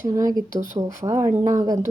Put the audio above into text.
ಚೆನ್ನಾಗಿತ್ತು ಸೋಫಾ. ಅಣ್ಣಗಂತೂ.